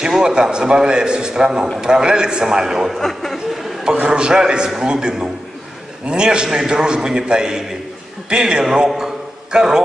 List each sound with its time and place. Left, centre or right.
0.2 s a man's voice: centre
3.0 s speech: centre
4.1 s a man's voice: centre
8.7 s a sound: centre